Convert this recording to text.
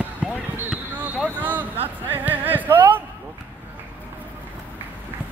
Platz, hey, hey, hey! Komm!